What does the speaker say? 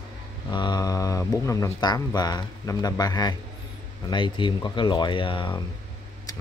4558 và 5532. Nay thêm có cái loại.